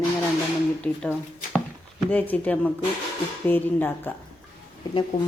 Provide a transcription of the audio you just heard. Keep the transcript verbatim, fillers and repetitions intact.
രണ്ടെണ്ണം കിട്ടിട്ടോ. ഇത് വെച്ചിട്ട് നമുക്ക് ഉപ്പേരി ഉണ്ടാക്കാം. പിന്നെ.